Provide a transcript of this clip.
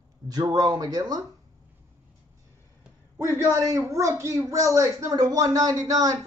Jarome Iginla. We've got a rookie relics number to 199.